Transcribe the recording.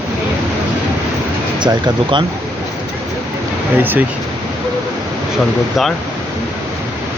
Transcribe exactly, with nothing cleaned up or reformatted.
চায় কা দোকান, এই সেই স্বর্গদ্বার।